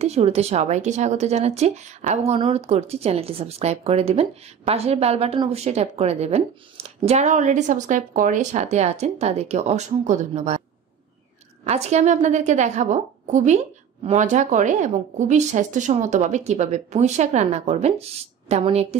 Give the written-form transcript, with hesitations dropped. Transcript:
শুরুতে সবাইকে স্বাগত জানাচ্ছি এবং অনুরোধ করছি চ্যানেলটি সাবস্ক্রাইব করে দেবেন, পাশের বেল বাটন অবশ্যই ট্যাপ করে দেবেন। যারা অলরেডি সাবস্ক্রাইব করে সাথে আছেন তাদেরকে অসংখ্য ধন্যবাদ। আজকে আমি আপনাদেরকে দেখাবো খুবই মজা করে এবং খুবই স্বাস্থ্যসম্মতভাবে কিভাবে পুঁইশাক রান্না করবেন তেমনই একটি।